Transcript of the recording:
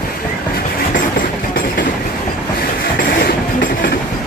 (no speech)